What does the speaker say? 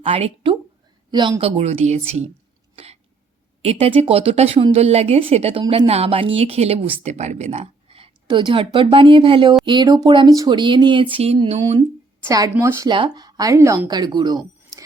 আর একটু লঙ্কা গুঁড়ো দিয়েছি। এটা যে কতটা সুন্দর লাগে সেটা তোমরা না বানিয়ে খেলে বুঝতে পারবে না। তো ঝটপট বানিয়ে ফেলো। এর ওপর আমি ছড়িয়ে নিয়েছি নুন, চাট মশলা আর লঙ্কার গুঁড়ো।